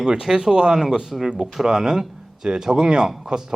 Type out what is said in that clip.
최소화하는 것을 목표로 하는 이제 적응형.